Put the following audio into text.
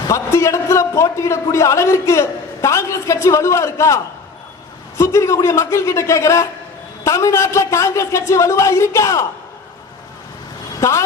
10 இடத்துல போட்டியிடக்கூடிய அளவிற்கு காங்கிரஸ் கட்சி வலுவா இருக்கா? சுத்தி இருக்கக்கூடிய மக்கள் கிட்ட கேக்குற, தமிழ்நாட்டுல காங்கிரஸ் கட்சி வலுவா இருக்கா?